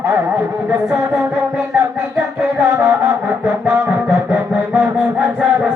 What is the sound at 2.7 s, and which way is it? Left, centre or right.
Music, right.